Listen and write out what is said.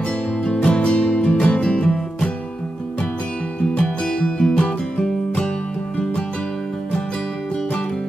(no speech)